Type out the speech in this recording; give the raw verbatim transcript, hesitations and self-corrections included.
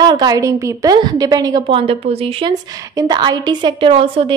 Are guiding people depending upon the positions. In the I T sector also they.